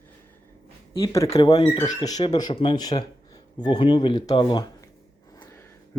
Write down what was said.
І прикриваємо трошки шибер, щоб менше вогню вилітало.